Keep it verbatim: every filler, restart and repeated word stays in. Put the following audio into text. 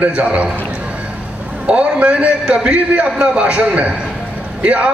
जा रहा हूं। और मैंने कभी भी अपना भाषण में ये।